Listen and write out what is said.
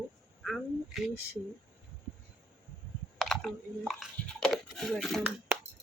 আমি এসে তো এবার পুরো একদম।